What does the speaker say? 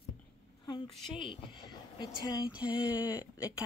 Hongxi, returning to the